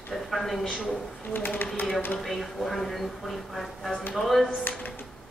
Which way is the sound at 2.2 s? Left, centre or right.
Centre.